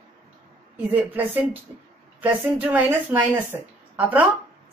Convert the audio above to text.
இது plus into minus minus, அப்புறம்.